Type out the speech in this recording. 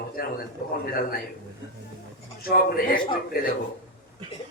তখন ভেজাল নাই, সব এক চোখে দেখো।